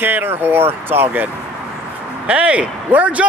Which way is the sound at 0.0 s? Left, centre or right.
Right.